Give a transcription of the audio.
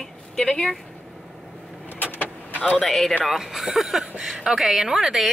Give it here. Oh, they ate it all. Okay, in one of these.